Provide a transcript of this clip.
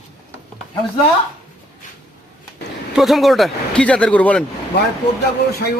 প্রথম গরুটা কি জাতের গরু বলেন? ভাই, পদ্মা গরু।